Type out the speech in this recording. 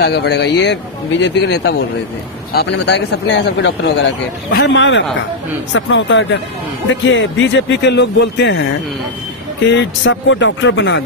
आगे बढ़ेगा, ये बीजेपी के नेता बोल रहे थे। आपने बताया कि सपने हैं सबके डॉक्टर वगैरह के। हर माँ बाप का सपना होता है। देखिए, बीजेपी के लोग बोलते हैं कि सबको डॉक्टर बना।